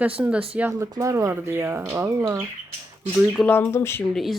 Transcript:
Arkasında siyahlıklar vardı ya. Valla. Duygulandım şimdi.